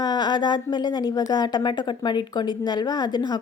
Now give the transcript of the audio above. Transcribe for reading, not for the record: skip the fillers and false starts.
ಅದಾದಮೇಲೆ ನಾನಿವಾಗ tomato cut ಮಾಡಿ ಇಟ್ಕೊಂಡಿದ್ನಲ್ವ, ಅದನ್ನು.